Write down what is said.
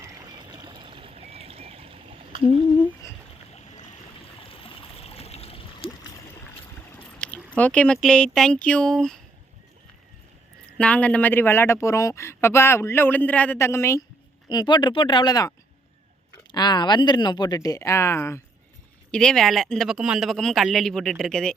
Okay மக்களே, thank you. நாங்கள் அந்த மாதிரி விளாட போகிறோம். பாப்பா உள்ளே விழுந்துடாத தங்கமே. போட்டுரு போட்டுரு, அவ்வளோதான். வந்துடணும் போட்டுட்டு. இதே வேலை, இந்த பக்கமும் அந்த பக்கமும் கல்லள்ளி போட்டுட்டு இருக்குதே.